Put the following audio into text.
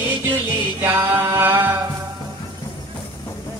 Julli.